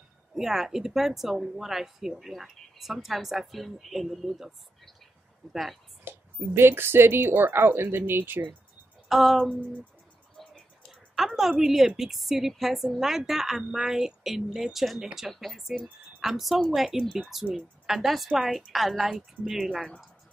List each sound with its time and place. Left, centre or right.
0.3 s speech: centre
6.1 s a sound: right
6.5 s speech: right
9.1 s speech: centre
10.3 s a sound: centre
10.9 s speech: centre